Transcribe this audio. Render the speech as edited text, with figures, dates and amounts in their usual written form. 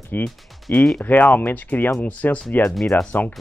Aqui e realmente criando um senso de admiração.